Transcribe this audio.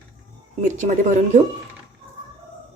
मिरचीमध्ये भरून घेऊ.